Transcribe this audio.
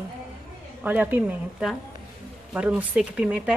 Olha a pimenta. Agora eu não sei que pimenta